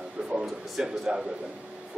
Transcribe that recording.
Performance of the simplest algorithm.